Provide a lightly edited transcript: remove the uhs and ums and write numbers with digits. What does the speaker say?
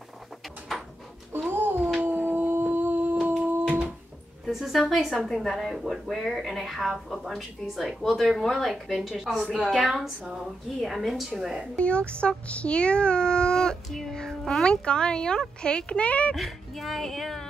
Ooh. This is definitely something that I would wear, and I have a bunch of these, like, well, they're more like vintage sleep gowns, so yeah, I'm into it. You look so cute. Thank you. Oh my god, are you on a picnic? Yeah, I am.